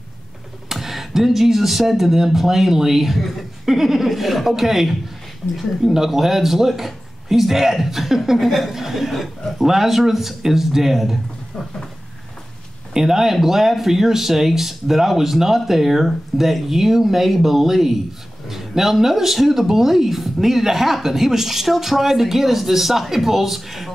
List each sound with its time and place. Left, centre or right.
0.7 s speech: centre
12.9 s speech: centre